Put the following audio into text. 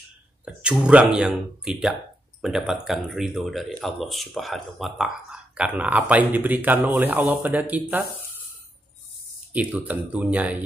Ke jurang yang tidak mendapatkan ridho dari Allah Subhanahu wa Ta'ala. Karena apa yang diberikan oleh Allah pada kita, itu tentunya.